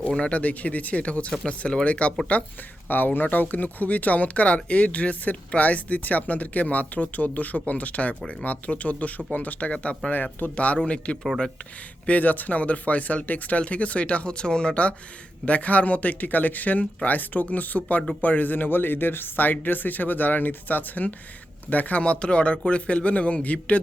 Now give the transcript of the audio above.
ওড়নাটা দেখিয়ে দিচ্ছি। এটা হচ্ছে আপনার সালোয়ারের কাপড়টা, ওড়নাটাও কিন্তু খুবই চমৎকার। আর এই ড্রেসের প্রাইস দিচ্ছি আপনাদেরকে মাত্র 1450 টাকা করে। মাত্র 1450 টাকাতে আপনারা এত দারুণ একটি প্রোডাক্ট পেয়ে যাচ্ছেন আমাদের ফয়সাল টেক্সটাইল থেকে। সো এটা হচ্ছে ওড়নাটা, দেখার মতো একটি কালেকশন। প্রাইসটাও কিন্তু super duper reasonable. ঈদের সাইড ড্রেস হিসেবে যারা নিতে চাচ্ছেন, দেখা মাত্র অর্ডার করে ফেলবেন এবং গিফটের।